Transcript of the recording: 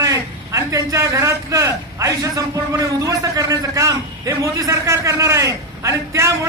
आहेत आणि त्यांच्या घरातलं आयुष्य संपूर्णपणे उद्ध्वस्त करण्याचं काम हे मोदी सरकार करणार आहे आणि त्यामुळे.